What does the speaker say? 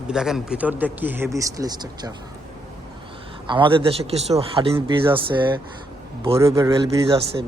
দেখেন ভিতর দিয়ে কি heavy still structure. আমাদের দেশে কিছু হার্ডিঞ্জ ব্রিজ আছে, ভৈরবের রেল ব্রিজ আছে।